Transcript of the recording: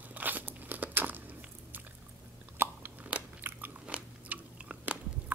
(no speech)